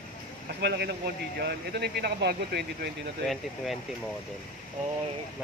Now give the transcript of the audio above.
Mas malaki ng konti dyan. Ito na yung pinakabago, 2020 na to eh. 2020 model. Oo.